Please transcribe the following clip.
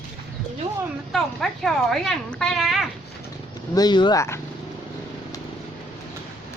นู่นมันต้มปลาฉออย่างไปละ ไม่รู้อ่ะ